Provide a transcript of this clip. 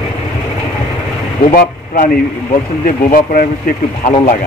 বোবা প্রাণী বলছেন যে বোবা প্রাণীর প্রতি একটু ভালো লাগা।